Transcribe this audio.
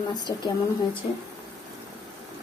মাছটা কেমন হয়েছে।